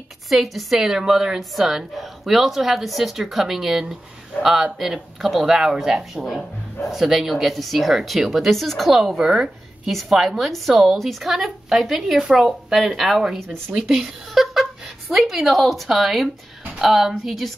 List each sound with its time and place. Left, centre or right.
0.3 s a woman's voice: centre
6.2 s speech: centre
6.9 s a woman's voice: centre
9.2 s a woman's voice: centre
13.2 s speech: centre
13.8 s a woman's voice: centre